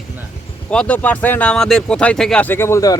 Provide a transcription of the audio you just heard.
কত পার্সেন্ট আমাদের কোথায় থেকে আসে, কে বলতে পারবে?